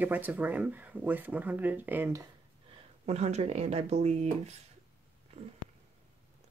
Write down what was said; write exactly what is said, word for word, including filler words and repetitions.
Gigabytes of RAM with one hundred and one hundred and I believe.